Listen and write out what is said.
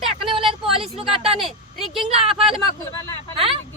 ఎక్కనివ్వలేదు పోలీసులు గట్టాని. రిగ్గింగ్ ఆపాలి మాకు. ఆ?